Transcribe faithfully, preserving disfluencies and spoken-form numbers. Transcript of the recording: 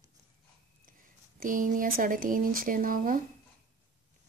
तीन या साढ़े तीन इंच लेना होगा।